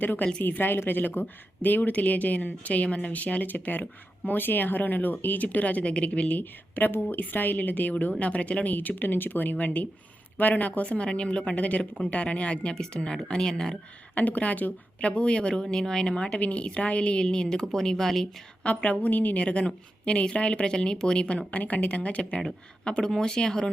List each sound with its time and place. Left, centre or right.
0.0 s a woman's voice: left
8.7 s a woman's voice: left; by 13.7 s centre
14.2 s a woman's voice: left; by 18.3 s centre
18.6 s a woman's voice: left
22.4 s a woman's voice: centre